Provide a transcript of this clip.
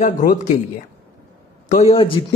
Growth के लिए। तो यह जितनी